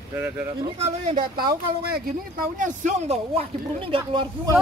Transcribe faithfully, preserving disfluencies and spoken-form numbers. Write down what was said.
Ini kalau yang nggak tahu, kalau kayak gini taunya zong toh. Wah, di pruning nggak keluar buah.